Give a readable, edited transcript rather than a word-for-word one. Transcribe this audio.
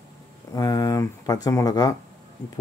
பச்சை மிளகா.